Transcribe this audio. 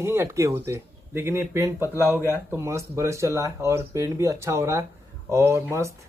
ही अटके होते, लेकिन ये पेंट पतला हो गया है तो मस्त ब्रश चल रहा है और पेंट भी अच्छा हो रहा है और मस्त।